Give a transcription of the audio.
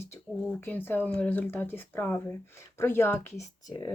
У кінцевому результаті справи, про якість.